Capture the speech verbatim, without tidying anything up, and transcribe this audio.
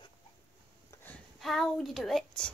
How you do it.